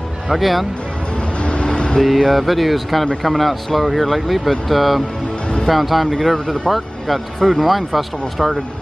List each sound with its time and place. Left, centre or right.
0.3 s speech: centre
1.4 s vehicle: left
2.0 s speech: centre
6.1 s speech: centre
7.3 s speech: centre